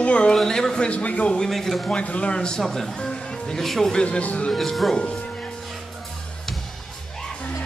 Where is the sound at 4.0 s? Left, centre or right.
Left.